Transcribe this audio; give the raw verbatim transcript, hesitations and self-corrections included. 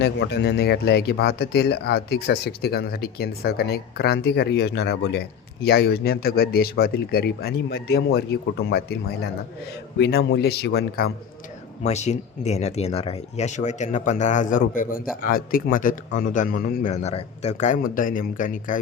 एक मोठा निर्णय घेतला आहे की भारतातील आर्थिक सशक्तीकरणासाठी केंद्र सरकारने एक क्रांतिकारी योजना राबवली आहे. या योजनेअंतर्गत देशभरातील गरीब आणि मध्यमवर्गीय कुटुंबातील महिलांना विनामूल्य शिवणकाम मशीन देण्यात येणार आहे. याशिवाय त्यांना पंधरा हजार रुपयापर्यंत आर्थिक मदत अनुदान म्हणून मिळणार आहे. तर काय मुद्दा आहे नेमका आणि काय?